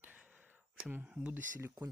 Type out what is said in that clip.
В общем, буде силикон.